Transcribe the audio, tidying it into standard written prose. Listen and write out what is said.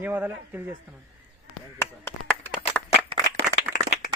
ధన్యవాదాలు తెలియజేస్తున్నాను.